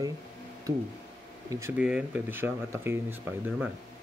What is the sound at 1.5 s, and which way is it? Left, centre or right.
Speech, centre.